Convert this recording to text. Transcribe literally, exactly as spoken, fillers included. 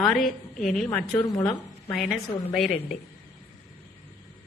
ஆறு எனில் மற்றொரு மூலம் மைனஸ் ஒன்று பை ரெண்டு.